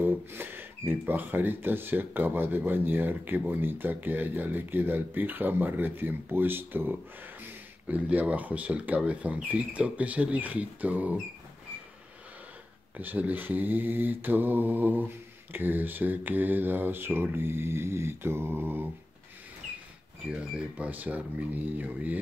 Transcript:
Mi pajarita se acaba de bañar, qué bonita que a ella le queda el pijama recién puesto. El de abajo es el cabezoncito, que es el hijito, que es el hijito, que se queda solito. Que ha de pasar mi niño bien.